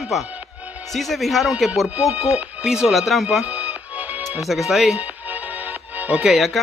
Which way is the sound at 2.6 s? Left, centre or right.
Centre.